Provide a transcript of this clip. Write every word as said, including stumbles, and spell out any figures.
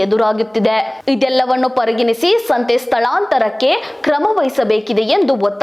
ಎದುರಾಗುತ್ತಿದೆ. ಇದೆಲ್ಲವನ್ನು ಪರಿಗಣಿಸಿ ಸಂತೆ ಸ್ಥಳಾಂತರಕ್ಕೆ ಕ್ರಮ ವಹಿಸಬೇಕಿದೆ ಎಂದು.